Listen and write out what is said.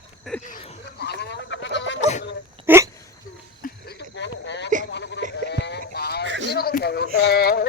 ভালোভাবে তো কথা বলো। একটু বলো, অ ভালো করে, অ আ এরকম ভাবে। অ।